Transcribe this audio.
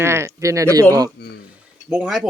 พี่นาทีบอก บงให้ผม